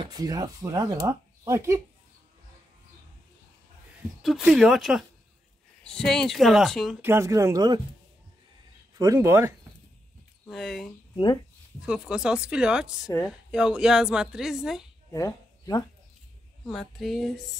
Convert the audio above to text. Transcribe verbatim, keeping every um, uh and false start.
Furada lá. Olha aqui. Tudo filhote, ó. Gente, filhotinho. Que as grandonas foram embora. É. Né? Ficou só os filhotes. É. E, e as matrizes, né? É, já. Matriz.